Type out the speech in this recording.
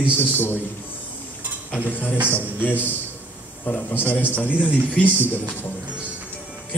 Dices hoy al dejar esa niñez para pasar esta vida difícil de los jóvenes? ¿Qué